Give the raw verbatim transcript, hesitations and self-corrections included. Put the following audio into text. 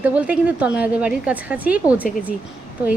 বলতে কিন্তু তনয়াদের বাড়ির কাছাকাছিই পৌঁছে গেছি। তো এই।